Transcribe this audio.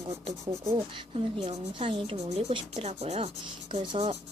것도 보고 하면서 영상이 좀 올리고 싶더라고요. 그래서.